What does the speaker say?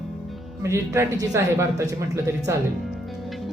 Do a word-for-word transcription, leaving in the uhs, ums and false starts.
म्हणजे स्ट्रॅटेजीच आहे भारताची म्हटलं तरी चालेल.